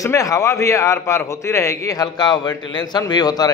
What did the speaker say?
इसमें हवा भी आर पार होती रहेगी, हल्का वेंटिलेशन भी होता रहेगा।